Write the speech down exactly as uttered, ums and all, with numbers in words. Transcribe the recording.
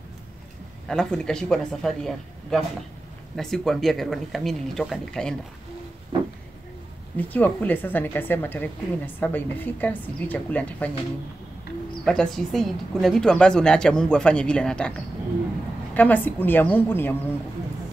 Alafu nikashikwa na safari ya ghafla na sikuambia Veronica, mi nilitoka nikaenda. Nikiwa kule sasa nikasema tarehe kumi na saba imefika, sijui chakula nitafanya nini. But as she said, kuna vitu ambazo unaacha Mungu afanye vile anataka. Kama siku ni ya Mungu, ni ya Mungu.